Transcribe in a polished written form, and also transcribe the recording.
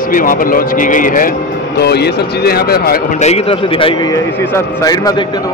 भी वहाँ पर लॉन्च की गई है। तो ये सब चीज़ें यहाँ पे Hyundai की तरफ से दिखाई गई है। इसी साथ साइड में देखते हैं तो।